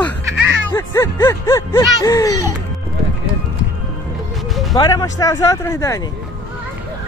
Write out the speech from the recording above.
Bora mostrar os outros, Dani?